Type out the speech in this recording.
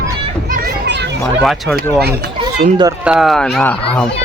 મારી પાછળ જો આમ સુંદરતા અને હા.